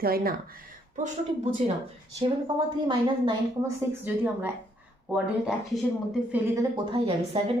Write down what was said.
হয় না। প্রশ্নটি বুঝে নাও। 7, 3 -9, 6 যদি আমরা কোঅর্ডিনেট অ্যাক্সিসের মধ্যে ফেলি, তাহলে কোথায় যাবে? 7।